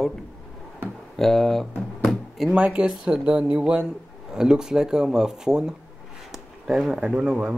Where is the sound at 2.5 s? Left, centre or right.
Right.